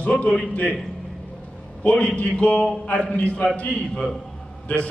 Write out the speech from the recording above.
Autorités politico-administratives de.